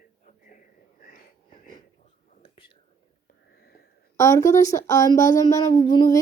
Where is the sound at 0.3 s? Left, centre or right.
Left.